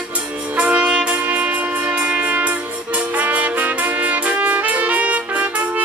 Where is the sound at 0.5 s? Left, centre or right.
Right.